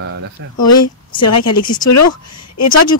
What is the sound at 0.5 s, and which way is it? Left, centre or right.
Speech, left.